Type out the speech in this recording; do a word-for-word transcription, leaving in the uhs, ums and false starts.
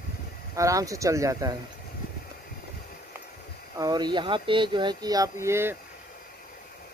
आराम से चल जाता है। और यहाँ पे जो है कि आप ये।